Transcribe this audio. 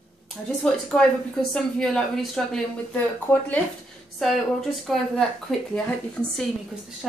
I just wanted to go over because some of you are like really struggling with the quad lift, so we'll just go over that quickly. I hope you can see me because the